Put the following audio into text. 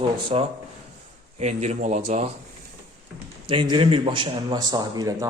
Olsa endirim olacaq. Endirim birbaşa əmlak sahibi ilə.